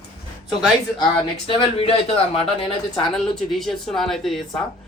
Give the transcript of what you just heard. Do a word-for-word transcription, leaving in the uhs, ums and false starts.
So guys, next level video అవుతుంది అనమాట. నేనైతే ఛానల్ నుంచి తీసేస్తున్నాను అయితే చేస్తా.